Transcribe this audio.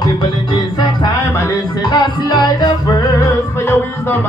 People in this time, I listen, I see I the first for your wisdom.